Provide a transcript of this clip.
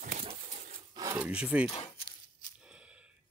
Don't use your feet.